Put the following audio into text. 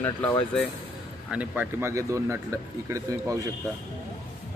Nut लावायचं आहे आणि पाठीमागे दोन नट इकडे तुम्ही पाहू शकता.